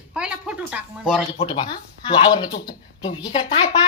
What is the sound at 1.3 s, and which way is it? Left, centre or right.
Speech, left.